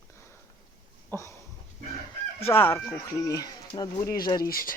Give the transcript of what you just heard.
О, жарко в хліві, на дворі жаріще.